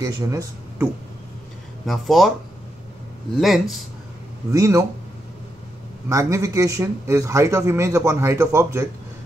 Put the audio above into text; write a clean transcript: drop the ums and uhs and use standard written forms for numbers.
Is 2. Now for lens, we know magnification is height of image upon height of object.